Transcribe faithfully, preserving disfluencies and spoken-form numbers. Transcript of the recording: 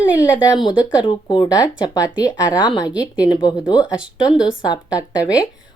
ಇಲ್ಲದ ಮುದುಕರು ಕೂಡ ಚಪಾತಿ ಆರಾಮಾಗಿ ತಿನ್ನಬಹುದು, ಅಷ್ಟೊಂದು ಸಾಫ್ಟ್ ಆಗ್ತವೆ.